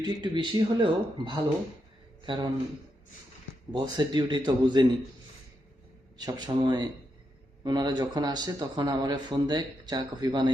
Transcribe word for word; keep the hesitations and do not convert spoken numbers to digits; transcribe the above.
একটু বেশি হলেও ভালো, কারণ বসের ডিউটি তো বুঝেনি, সবসময় ওনারা যখন আসে তখন আমারে ফোন দেয়, চা কফি বানাই।